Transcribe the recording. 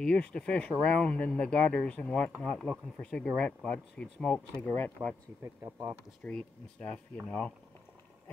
He used to fish around in the gutters and whatnot looking for cigarette butts. He'd smoke cigarette butts he picked up off the street and stuff, you know.